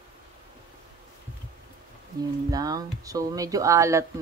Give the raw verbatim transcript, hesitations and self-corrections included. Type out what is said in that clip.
Yun lang. So, medyo alat.